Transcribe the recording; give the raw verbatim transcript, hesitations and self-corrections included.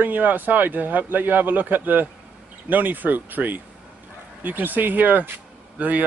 Bring you outside to have, let you have a look at the noni fruit tree. You can see here the